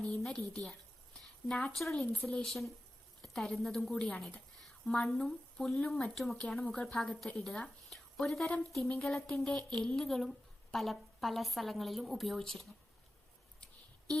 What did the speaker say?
പണിയുന്ന രീതിയാണ്. Natural insulation തരുന്നതും കൂടിയാണിത്. മണ്ണും പുല്ലും മറ്റുമൊക്കെയാണ് മുകൾ ഭാഗത്ത് ഇടുക. ഒരുതരം തിമിംഗലത്തിന്റെ എല്ലുകളും പല പല സ്ഥലങ്ങളിലും ഉപയോഗിച്ചിരുന്നു. ഈ